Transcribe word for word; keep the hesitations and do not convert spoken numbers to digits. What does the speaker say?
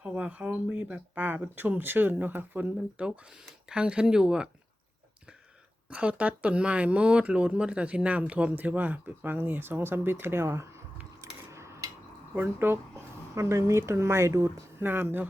เพราะว่าเขามีแบบป่าเป็นชุ่มชื้นเนาะค่ะฝนมันตก ทางฉันอยู่อ่ะ เขาตัดต้นไม้หมดโลนหมดแต่ที่น้ำท่วมที่ว่าไปฟังนี่สองสามปีที่แล้วอ่ะ ฝนตกมันไม่มีต้นไม้ดูดน้ำเนาะ